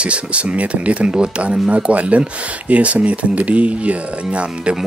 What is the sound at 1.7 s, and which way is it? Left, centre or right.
Speech, right.